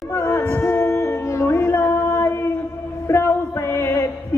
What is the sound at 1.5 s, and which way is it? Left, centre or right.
Singing, left.